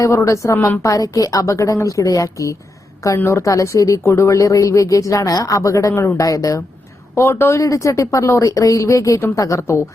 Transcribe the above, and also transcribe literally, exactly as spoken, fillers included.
ഡ്രൈവറുടെ ശ്രമം പരക്കെ അപകടങ്ങൾക്കിടയാക്കി. Kannur Thalassery Koduvally railway ഗേറ്റിലാണ് അപകടങ്ങളുണ്ടായത്. ഓട്ടോയിലിടിച്ച tipper lorry railway ഗേറ്റും തകർത്തു.